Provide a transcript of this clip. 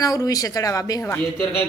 નવરું વિશે ચડાવવા બેહવા. એ અત્યારે કઈ.